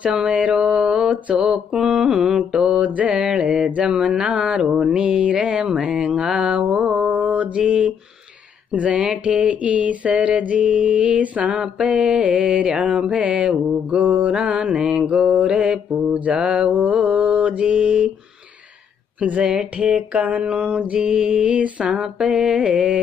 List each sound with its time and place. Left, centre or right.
0.0 s mantra: right
2.8 s a sound: right
3.2 s mantra: right
6.4 s mantra: right
7.5 s mantra: right
8.7 s a sound: right
11.8 s mantra: right
13.2 s a sound: right
14.3 s mantra: right
19.1 s speech: right
19.4 s mantra: right
22.3 s a sound: right